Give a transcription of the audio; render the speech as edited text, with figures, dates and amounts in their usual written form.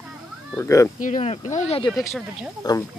We're good. You're doing a, no, you gotta do a picture of the jump. I'm